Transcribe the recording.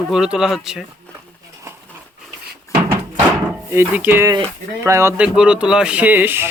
গরু তোলা হচ্ছে। এইদিকে প্রায় অর্ধেক গরু তোলা শেষ।